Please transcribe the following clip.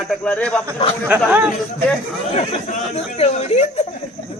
अटकला रे बापू, उडीत चालते नुसते. नुसते उडीत.